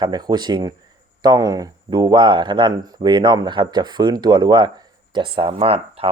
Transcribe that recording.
ครับในคู่ชิงต้องดูว่าทางด้านเวนอมนะครับจะฟื้นตัวหรือว่าจะสามารถท